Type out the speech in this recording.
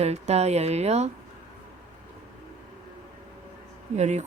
열다, 열려, 17.